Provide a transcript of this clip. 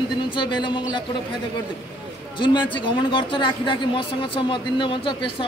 दिनुहुन्छ, बेला मङ्गला कुरो फाइदा गरिदियो। जुन मान्छे घमण्ड गर्छ, राखी राखी मसँग छ म दिन्न भन्छ, पेसा।